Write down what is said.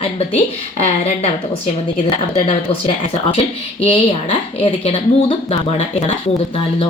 52-ാമത്തെ question വന്നിരിക്കുന്നത്. 52-ാമത്തെ question answer option A ആണ്. ഏതൊക്കെയാണ്? 3ഉം 4ഉമാണ്. ഏതാണ്? 3ഉം 4ഉം.